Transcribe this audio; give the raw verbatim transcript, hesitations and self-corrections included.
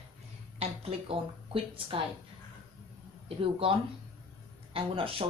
And click on Quit Skype. It will gone and will not show.